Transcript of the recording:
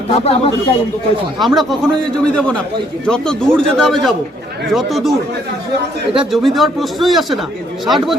আমরা কখনোই এই জমি দেবো না, যত দূর যেতে হবে যাব, যত দূর। এটা জমি দেওয়ার প্রশ্নই আসে না। 60 বছর।